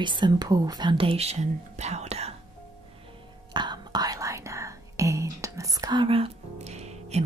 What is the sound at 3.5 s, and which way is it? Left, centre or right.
Whispering, centre.